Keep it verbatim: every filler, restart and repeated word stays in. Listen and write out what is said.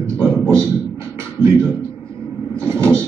But a Muslim leader, of course.